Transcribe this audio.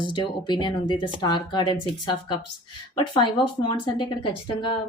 Opinion ఉంది. The Star card and Six of Cups. But Five of Wands అంటే ఇక్కడ ఖచ్చితంగా.